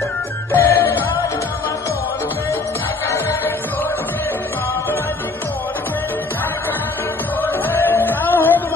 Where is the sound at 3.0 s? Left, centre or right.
Left.